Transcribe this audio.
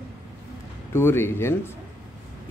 Two regions.